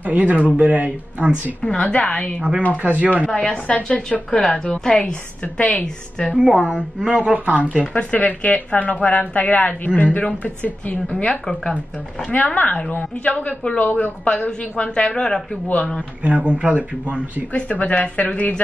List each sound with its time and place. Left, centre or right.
0.0 s speech: right
1.6 s a woman's voice: left
2.8 s speech: right
3.3 s a woman's voice: left
4.3 s a woman's voice: centre
6.3 s speech: centre
7.3 s speech: right
7.9 s a woman's voice: left; by 15.4 s centre
16.2 s speech: right
17.5 s a woman's voice: left